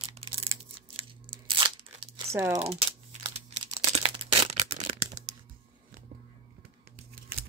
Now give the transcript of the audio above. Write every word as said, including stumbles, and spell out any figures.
So.